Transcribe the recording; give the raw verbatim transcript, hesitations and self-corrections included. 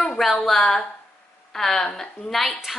Cinderella um, nighttime.